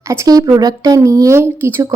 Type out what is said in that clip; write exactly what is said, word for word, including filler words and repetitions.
আজকে এই প্রোডাক্টটা নিয়ে কিছু।